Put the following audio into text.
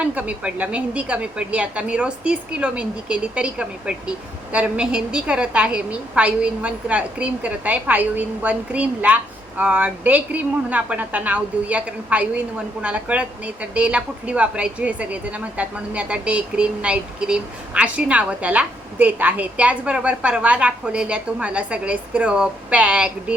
कमी पडलं, मेहंदी कमी पडली. आता मी रोज 30 किलो मेहंदी केली तरी कमी पडली. तर मेहंदी करत आहे मी, 5 in 1 cream करत आहे. 5 in 1 क्रीमला day cream म्हणून आपण आता नाव देऊया, कारण 5 in 1 कुणाला कळत नाही. तर डेला कुठली वापरायची हे सगळेजण म्हणतात, म्हणून मी आता day cream, night cream अशी नावं त्याला देत आहे. त्याचबरोबर परवा दाखवलेल्या तुम्हाला सगळे scrub, pack, D.